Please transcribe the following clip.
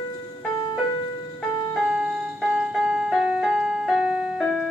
(no speech)